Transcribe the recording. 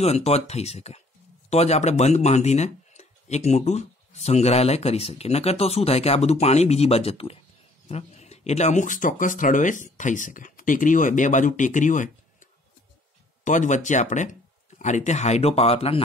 હોય ને તો જ થઈ શકે, તો જ આપણે બંધ બાંધીને એક મોટું સંગ્રહાલય કરી શકીએ. નકર તો શું થાય કે આ બધું પાણી બીજી બાજુ જતું રહે, બરાબર? એટલે અમુક ચોક્કસ સ્થળોએ જ થઈ શકે. ટેકરી હોય, બે બાજુ ટેકરી હોય તો જ વચ્ચે આપણે આ રીતે hydro power plant.